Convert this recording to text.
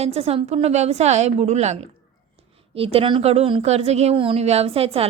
त्यांचा संपूर्ण व्यवसाय बुडू लागला. इतरांकडून कर्ज घेऊन व्यवसाय चालवला.